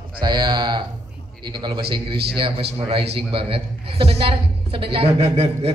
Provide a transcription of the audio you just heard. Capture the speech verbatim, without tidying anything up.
Saya ini kalau bahasa Inggrisnya mesmerizing banget. Sebentar, sebentar. Dan, dan, dan, dan.